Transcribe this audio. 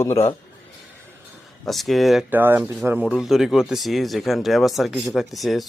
বন্ধুরা, আজকে একটা অ্যাম্পলিফায়ার মডিউল তৈরি করতেছি, যেখানে ড্রাইভার সার্কিট হিসেবে থাকতেছে।